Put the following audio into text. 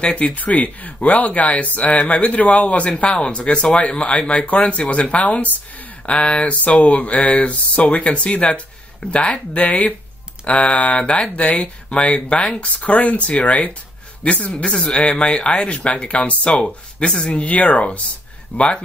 83. Well, guys, my withdrawal was in pounds. Okay, so my currency was in pounds. So we can see that that day my bank's currency rate. This is my Irish bank account. So this is in euros, but